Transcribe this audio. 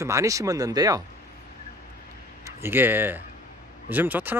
많이 심었는데요. 이게 요즘 좋다는.